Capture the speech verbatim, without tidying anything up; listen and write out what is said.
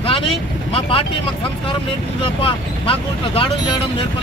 కానీ మా పార్టీ మాకు సంస్కారం నేర్పింది తప్ప మాకు ఇట్లా దాడులు చేయడం నేర్పలేదు.